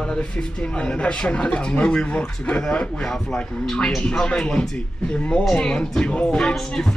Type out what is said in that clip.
115 nationality. And when we work together, we have like nearly How many? 20, More, 20 or more. 30 different.